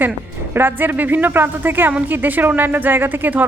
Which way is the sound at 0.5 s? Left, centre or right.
Right.